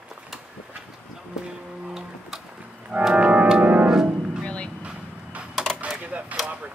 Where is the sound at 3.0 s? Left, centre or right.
Right.